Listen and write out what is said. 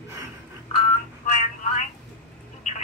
Landline.